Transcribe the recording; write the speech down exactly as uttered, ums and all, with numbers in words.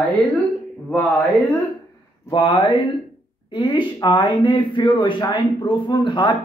Weil, weil, weil ich eine Führerscheinprüfung hatte.